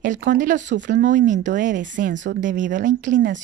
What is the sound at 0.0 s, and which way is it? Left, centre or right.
Speech, right.